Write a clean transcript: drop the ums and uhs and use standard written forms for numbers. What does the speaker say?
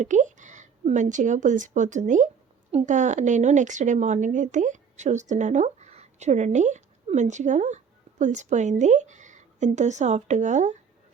మంచిగా పులిసిపోతుంది. ఇంకా నేను next day morning అయితే చూస్తున్నాను. చూడండి, మంచిగా పులిసిపోయింది, ఎంతో సాఫ్ట్గా.